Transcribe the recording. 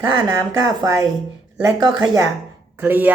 ค่าน้ำค่าไฟ และก็ขยะเคลียร์